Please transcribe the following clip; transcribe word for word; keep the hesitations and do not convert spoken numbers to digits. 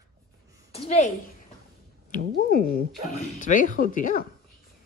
Twee. Oeh, twee goed, ja.